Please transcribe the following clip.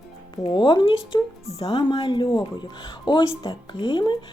Повністю замальовую ось такими.